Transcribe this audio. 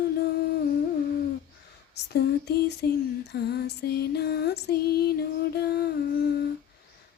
స్తుతి సింహాసనాసీనుడా.